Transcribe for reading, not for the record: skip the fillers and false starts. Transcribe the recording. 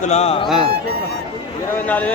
24.